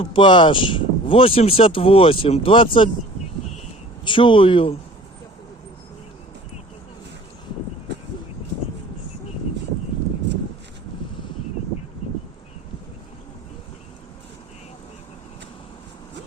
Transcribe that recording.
Паш, 88, 20. Чую.